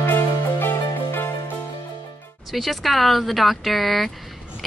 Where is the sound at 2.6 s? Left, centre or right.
Centre.